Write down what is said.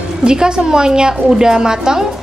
Jika semuanya udah matang,